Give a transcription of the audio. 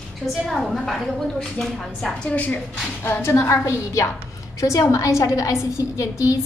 首先呢，我们把这个温度时间调一下，这个是智能二合一仪表。首先，我们按一下这个 ICT 键第一。